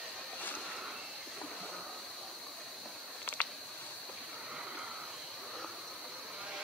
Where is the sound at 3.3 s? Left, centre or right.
Left.